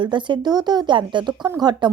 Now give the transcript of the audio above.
আলুটা সেদ্ধ হতে হতে আমি ততক্ষণ ঘরটা।